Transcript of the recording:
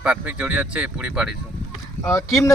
પ્રાથમિક જરૂરિયાત છે એ પૂરી પાડીશું. કેમ?